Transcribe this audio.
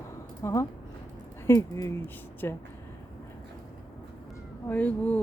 어? 아이고 진짜. 아이고.